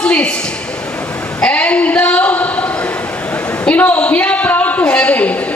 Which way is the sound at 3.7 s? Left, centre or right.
Left.